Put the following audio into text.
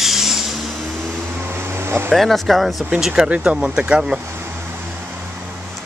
Apenas cabe en su pinche carrito Monte Carlo.